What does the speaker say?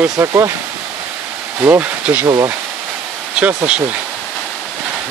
Высоко, но тяжело. Че, Сашуль?